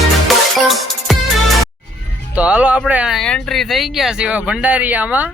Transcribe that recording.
તો હાલો, આપણે એન્ટ્રી થઈ ગયા છે હવે ભંડારિયામાં.